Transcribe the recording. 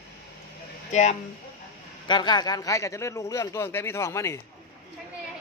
แจ่ม การค้าการขายก็เจริญรุ่งเรืองตัวตั้งแต่มีท้องมานี่